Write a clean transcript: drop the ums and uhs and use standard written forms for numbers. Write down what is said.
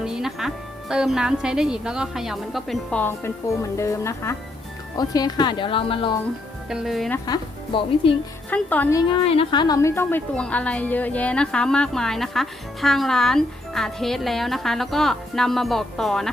นี้นะคะ เติมน้ำใช้ได้อีกแล้วก็เขย่ามันก็เป็นฟองเป็นฟูเหมือนเดิมนะคะ โอเคค่ะ เดี๋ยวเรามาลองกันเลยนะคะ บอกวิธีขั้นตอนง่าย ๆนะคะ เราไม่ต้องไปตวงอะไรเยอะแยะนะคะ มากมายนะคะ ทางร้าน test แล้วนะคะ แล้วก็นำมาบอกต่อนะ